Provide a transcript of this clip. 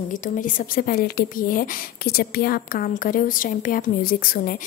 तो मेरी सबसे पहले टिप ये है कि जब भी आप काम करें उस टाइम पे आप म्यूज़िक सुनें।